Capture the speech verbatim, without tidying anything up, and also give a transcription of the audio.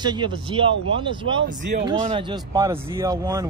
So you have a Z L one as well? A Z L one, I just bought a Z L one.